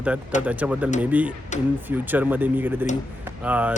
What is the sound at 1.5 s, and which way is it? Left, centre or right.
Speech, left.